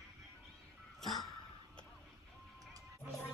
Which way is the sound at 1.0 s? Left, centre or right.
Centre.